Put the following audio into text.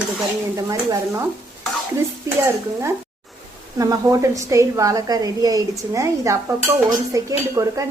இது பாருங்க, இந்த மாதிரி வரணும். கிறிஸ்பியாக இருக்குங்க. நம்ம ஹோட்டல் ஸ்டைல் வாழைக்காய் ரெடி ஆயிடுச்சுங்க. இது அப்பப்போ ஒரு செகண்டுக்கு ஒருக்கா.